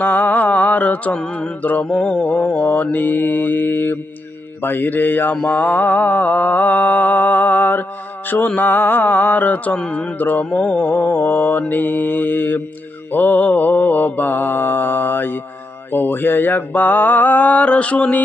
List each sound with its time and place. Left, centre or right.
0.0 s mantra: left
2.6 s mantra: left
10.6 s mantra: left
10.8 s mantra: left